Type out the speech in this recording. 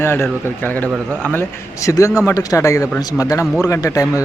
ಇರ್ಬೇಕು ಅದು ಕೆಳಗಡೆ ಬರೋದು. ಆಮೇಲೆ ಸಿದ್ಧಗಂಗಾ ಮಠಕ್ಕೆ ಸ್ಟಾರ್ಟ್ ಆಗಿದೆ ಫ್ರೆಂಡ್ಸ್. ಮಧ್ಯಾಹ್ನ 3 ಗಂಟೆ ಟೈಮ್.